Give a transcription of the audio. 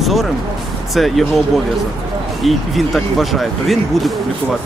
Прозорим, це його обов'язок, і він так вважає, то він буде публікувати.